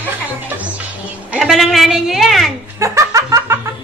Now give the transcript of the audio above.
Alam ba ng nanay niyo yan?